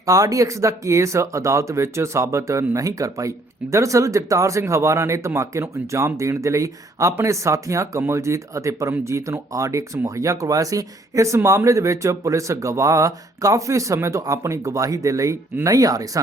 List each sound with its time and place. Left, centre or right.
0.0 s speech: right